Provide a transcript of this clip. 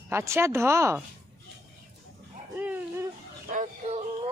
ଆଚ୍ଛା, ଧ।